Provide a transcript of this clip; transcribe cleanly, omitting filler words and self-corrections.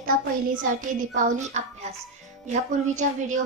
इयत्ता पहिलीसाठी दीपावली अभ्यास. यापूर्वीच्या व्हिडिओ.